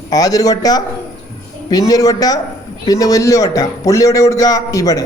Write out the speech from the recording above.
ആദ്യം ഒരു കൊട്ട, പിന്നെ ഒരു കൊട്ട, പിന്നെ വലിയ കൊട്ട. പുള്ളി എവിടെ കൊടുക്കുക? ഇവിടെ.